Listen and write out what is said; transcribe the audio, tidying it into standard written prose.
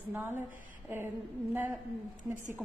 Знали, не всі.